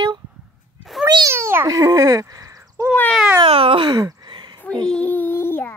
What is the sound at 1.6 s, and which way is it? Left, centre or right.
Speech, right.